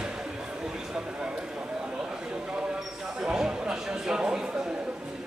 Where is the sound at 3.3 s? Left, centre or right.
Centre.